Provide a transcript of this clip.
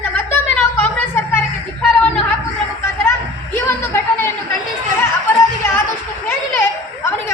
ಮತ್ತೊಮ್ಮೆ ನಾವು ಕಾಂಗ್ರೆಸ್ ಸರ್ಕಾರಕ್ಕೆ ಧಿಕ್ಕಾರವನ್ನು ಹಾಕುವುದರ ಮುಖಾಂತರ ಈ ಒಂದು ಘಟನೆಯನ್ನು ಖಂಡಿಸ್ತೇವೆ. ಅಪರಾಧಿಗೆ ಆದಷ್ಟು ಬೇಗನೆ ಅವನಿಗೆ.